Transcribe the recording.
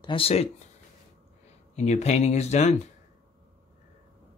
That's it. And your painting is done.